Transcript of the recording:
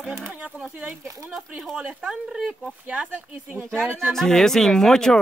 Yo una señora conocida ahí que unos frijoles tan ricos que hacen y sin echarle nada más. Sí, sin mucho.